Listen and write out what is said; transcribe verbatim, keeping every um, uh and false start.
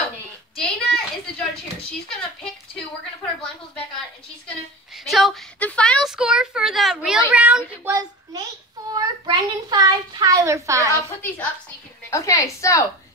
Dana is the judge here. She's gonna pick two. We're gonna put our blindfolds back on, and she's gonna make So the final score for the real wait. round was Nate four, Brendan five, Tyler five. Here, I'll put these up so you can mix. Okay, so.